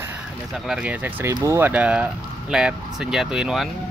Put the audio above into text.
Ada saklar GSX 1000, ada LED senja 2 in 1.